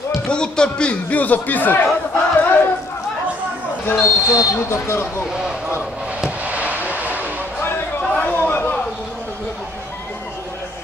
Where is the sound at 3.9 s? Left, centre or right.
Left.